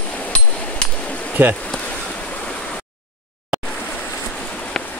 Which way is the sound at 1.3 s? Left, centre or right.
Right.